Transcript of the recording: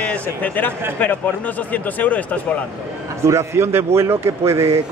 Etcétera, pero por unos 200 euros estás volando. Duración de vuelo que puede.